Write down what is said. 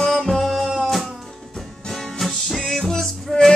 Mama, she was